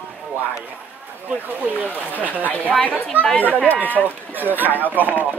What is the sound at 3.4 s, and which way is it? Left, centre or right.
Speech, left.